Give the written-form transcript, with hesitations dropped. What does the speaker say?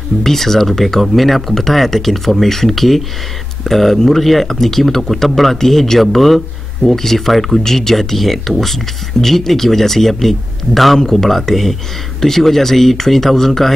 20,000 रुपये का। और मैंने आपको बताया था कि इन्फॉर्मेशन के मुर्गियाँ अपनी कीमतों को तब बढ़ाती है जब वो किसी फ़ाइट को जीत जाती हैं, तो उस जीतने की वजह से ये अपने दाम को बढ़ाते हैं। तो इसी वजह से ये 20,000 का है।